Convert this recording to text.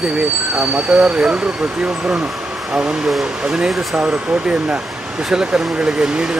ಆ ಮತದಾರರು ಎಲ್ಲರೂ ಪ್ರತಿಯೊಬ್ಬರೂ ಆ ಒಂದು 15,000 ಕೋಟಿಯನ್ನು ಕುಶಲಕರ್ಮಿಗಳಿಗೆ ನೀಡಿದ.